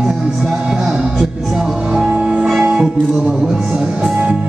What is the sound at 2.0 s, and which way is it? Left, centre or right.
Music, centre.